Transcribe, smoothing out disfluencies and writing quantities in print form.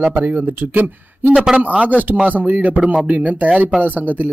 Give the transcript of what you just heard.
பரவி வந்துட்டு இருக்கு. இந்த படம் ஆகஸ்ட் மாதம் வெளியிடப்படும் அப்படின்னு தயாரிப்பாளர் சங்கத்தில்.